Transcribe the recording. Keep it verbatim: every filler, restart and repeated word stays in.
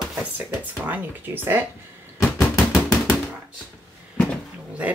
Plastic, that's fine, you could use that. Right, put all that.